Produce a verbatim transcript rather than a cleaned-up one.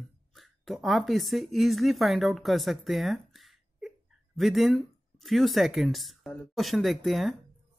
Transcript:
तो आप इससे easily find out कर सकते हैं with in few seconds. Question देखते हैं।